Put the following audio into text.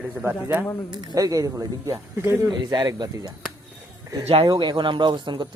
এটা হচ্ছে বাতিজা, এই গাড়ি ফলে দিক দিয়া, এটা হচ্ছে আরেক বাতিজা। তো যাই হোক, এখন আমরা অবস্থান করতে।